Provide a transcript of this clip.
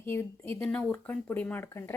ಇದನ್ನು ಹುರ್ಕೊಂಡು ಪುಡಿ ಮಾಡ್ಕೊಂಡ್ರೆ.